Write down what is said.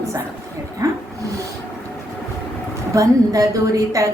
ಹೇಳಿ. ಬಂದ ದುರಿತ.